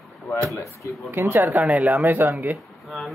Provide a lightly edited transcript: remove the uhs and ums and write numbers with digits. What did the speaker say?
Wireless keyboard. ಕಿಂಚಾರ್ ಕಾಣೆ ಇಲ್ಲ ಅಮೆಝಾನ್ಗೆ.